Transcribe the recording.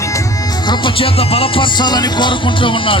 కృపచేత బలపరచాలని కోరుకుంటూ ఉన్నాడు.